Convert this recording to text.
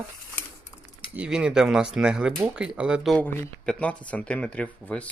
І він іде у нас не глибокий, але довгий, 15 см висоти.